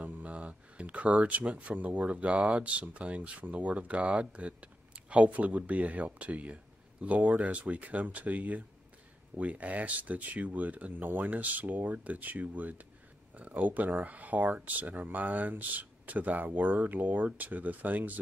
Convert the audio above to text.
Encouragement from the Word of God, some things from the Word of God that hopefully would be a help to you. Lord, as we come to you, we ask that you would anoint us, Lord, that you would open our hearts and our minds to Thy Word, Lord, to the things